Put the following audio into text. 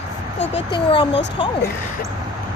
Well, good thing we're almost home.